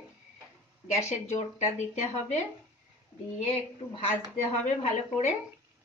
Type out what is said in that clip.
গ্যাসের জোরটা দিতে হবে, দিয়ে একটু ভাজতে হবে ভালো করে।